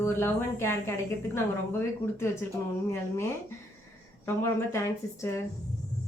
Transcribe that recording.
ஒரு love and care கிடைக்கிறதுக்கு நாங்கள் ரொம்பவே கொடுத்து வச்சிருக்கணும். உண்மையாலுமே ரொம்ப ரொம்ப thanks sister.